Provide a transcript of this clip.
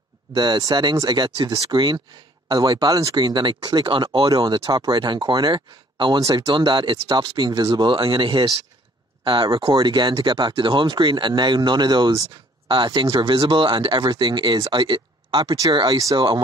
The settings, I get to the screen, the white balance screen, then I click on auto in the top right hand corner. And once I've done that, it stops being visible. I'm going to hit record again to get back to the home screen, and now none of those things are visible, and everything is aperture, ISO, and